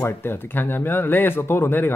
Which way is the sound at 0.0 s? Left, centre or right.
Left.